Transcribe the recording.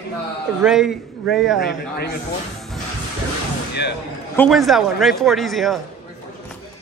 Ray Ford? Yeah. Who wins that one? Ray Ford, easy, huh?